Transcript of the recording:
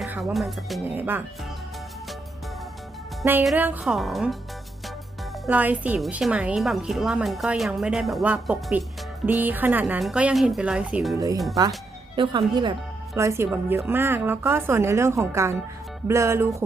นะคะว่ามันจะเป็นยังไงบ้าง ในเรื่องของ รอยสิวใช่ไหมบ่ำคิดว่ามันก็ยังไม่ได้แบบว่าปกปิดดีขนาดนั้นก็ยังเห็นเป็นรอยสิวอยู่เลยเห็นปะด้วยความที่แบบรอยสิวบ่ำเยอะมาก แล้วก็ส่วนในเรื่องของการเบลอรูขุม